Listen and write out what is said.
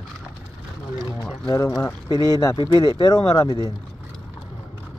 Maliliit siya. Merong pili na, pipili, pero marami din.